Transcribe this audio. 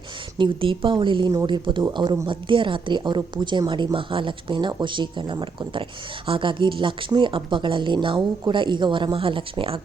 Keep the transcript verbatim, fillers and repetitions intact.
ನೀವು ದೀಪಾವಳಿಲಿ ನೋಡಿರ್ಬೋದು, ಅವರು ಮಧ್ಯರಾತ್ರಿ ಅವರು ಪೂಜೆ ಮಾಡಿ ಮಹಾಲಕ್ಷ್ಮಿಯನ್ನು ವಶೀಕರಣ ಮಾಡ್ಕೊತಾರೆ. ಹಾಗಾಗಿ ಲಕ್ಷ್ಮಿ ಹಬ್ಬಗಳಲ್ಲಿ ನಾವು ಕೂಡ ಈಗ ವರಮಹಾಲಕ್ಷ್ಮಿ.